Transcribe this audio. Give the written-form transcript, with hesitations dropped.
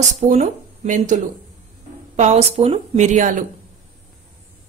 Spoon మెంతులు, పావు spoon మిరియాలు.